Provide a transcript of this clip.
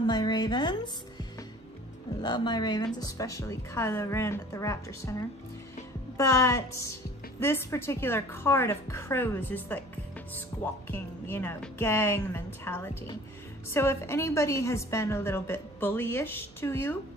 My ravens. I love my ravens, especially Kylo Ren at the Raptor Center. But this particular card of crows is like squawking, you know, gang mentality. So if anybody has been a little bit bullyish to you,